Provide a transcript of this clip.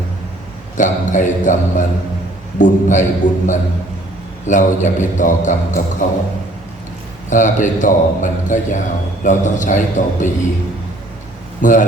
กรรมใครกรรมมัน บุญใครบุญมัน เราอย่าไปต่อกรรมกับเขา ถ้าไปต่อมันก็ยาว เราต้องใช้ต่อไปอีก เมื่อ